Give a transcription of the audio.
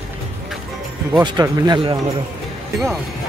Bus terminal ଆମର। ଥିବ।